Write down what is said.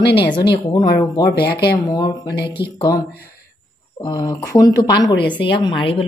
নে এজনী ক'ব নোৱাৰোঁ, বৰ বেয়াকৈ মোৰ মানে কি ক'ম, খুনটো পান কৰি আছে। ইয়াক মাৰি।